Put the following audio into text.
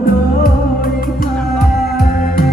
Đổi thay.